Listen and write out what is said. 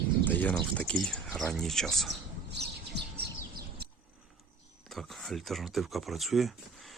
Дає нам в такий ранній час. Так, альтернативка працює.